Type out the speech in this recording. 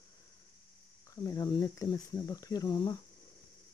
Kameranın netlemesine bakıyorum ama.